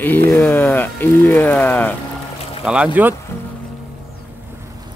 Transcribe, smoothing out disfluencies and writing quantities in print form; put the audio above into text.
Iya. Kita lanjut.